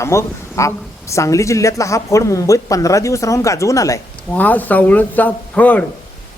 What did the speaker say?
मग सांगली जिल्ह्यातला हा फड मुंबईत 15 दिवस राहून गाजवून आलाय. हा सावळचा फड.